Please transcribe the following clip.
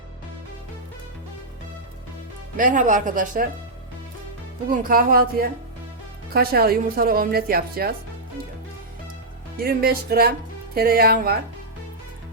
Merhaba arkadaşlar. Bugün kahvaltıya kaşarlı yumurtalı omlet yapacağız. 25 gram tereyağım var.